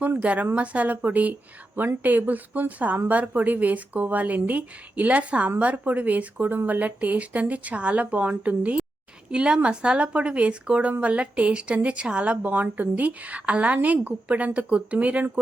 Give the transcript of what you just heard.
గరం మసాలా పొడి, 1 table spoon sambar పొడి వేసుకోవాలండి. ఇలా సాంబార్ పొడి వేసుకోవడం వల్ల టేస్ట్ అనేది చాలా బాగుంటుంది. ఇలా మసాలా పొడి వేసుకోవడం వల్ల టేస్ట్ అనేది చాలా బాగుంటుంది. అలానే గుప్పెడంత కొత్తిమీరను.